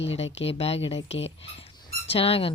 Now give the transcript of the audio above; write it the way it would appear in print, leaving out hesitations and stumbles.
ಇಡೋಕ್ಕೆ, bag ಇಡೋಕ್ಕೆ ಚೆನ್ನಾಗಿ.